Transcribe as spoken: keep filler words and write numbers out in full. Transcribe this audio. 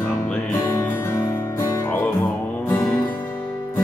I'm laying all alone.